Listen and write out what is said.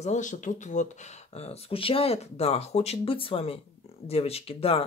Сказала, что тут вот скучает, да, хочет быть с вами, девочки, да.